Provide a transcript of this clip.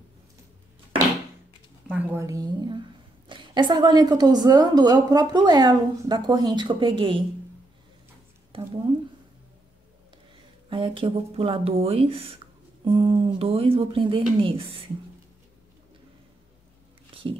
Uma argolinha. Essa argolinha que eu tô usando é o próprio elo da corrente que eu peguei. Tá bom? Aí, aqui eu vou pular dois, um, dois, vou prender nesse. Aqui.